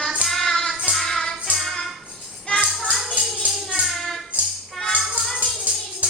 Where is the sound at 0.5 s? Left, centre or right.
Centre.